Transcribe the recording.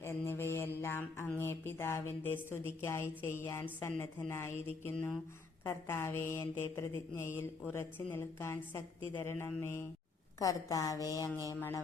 എന്നിവയെല്ലാം അങ്ങേ പിതാവിന്റെ സ്തുതിക്കായി ചെയ്യാൻ സന്നദ്ധനായിരിക്കുന്നു. കർത്താവെ, എന്റെ പ്രതിജ്ഞയിൽ ഉറച്ചു നിൽക്കാൻ ശക്തി തരണമേ. കർത്താവെ, അങ്ങേ.